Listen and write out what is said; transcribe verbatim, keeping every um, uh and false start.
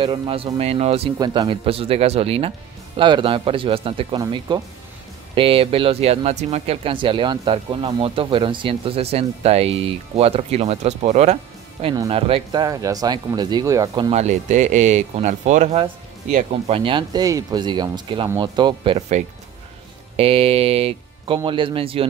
Fueron más o menos cincuenta mil pesos de gasolina. La verdad me pareció bastante económico. Eh, velocidad máxima que alcancé a levantar con la moto fueron ciento sesenta y cuatro kilómetros por hora en una recta. Ya saben, como les digo, iba con malete, eh, con alforjas y acompañante, y pues digamos que la moto perfecto. Eh, como les mencioné,